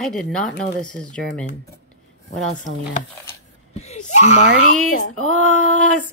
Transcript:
I did not know this is German. What else, Selena? Smarties? Oh,